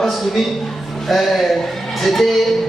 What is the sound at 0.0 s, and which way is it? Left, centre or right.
A man's voice, centre.